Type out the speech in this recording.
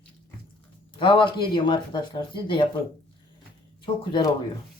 Kahvaltı ediyorum arkadaşlar. Siz de yapın. Çok güzel oluyor.